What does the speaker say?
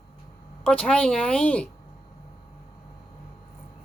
ก็ใช่ไง